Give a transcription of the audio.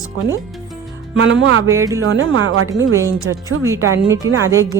మనము ఆ వేడిలోనే వాటిని వేయించవచ్చు. వీటన్నిటిని అదే.